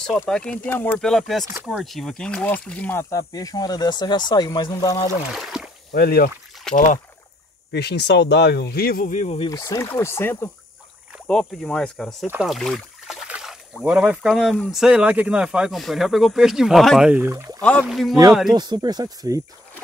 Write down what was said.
Só tá quem tem amor pela pesca esportiva. Quem gosta de matar peixe, uma hora dessa já saiu, mas não dá nada não. Olha ali, ó. Olha lá. Peixinho saudável, vivo, vivo, vivo, 100%. Top demais, cara. Você tá doido. Agora vai ficar na... sei lá o que que nós faz, companheiro. Já pegou peixe demais. Rapaz, Ave Maria. Eu tô super satisfeito.